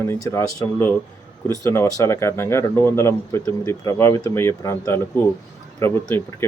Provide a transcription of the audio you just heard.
సంబంధించి రాష్ట్రంలో కురుస్తున్న వర్షాల కారణంగా 239 ప్రభావితమయ్యే ప్రాంతాలకు ప్రభుత్వం ఇప్పటికే.